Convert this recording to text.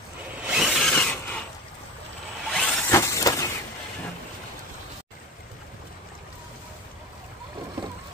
(no speech)